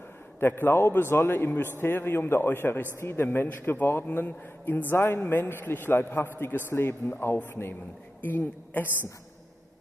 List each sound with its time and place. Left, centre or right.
0.4 s a man's voice: left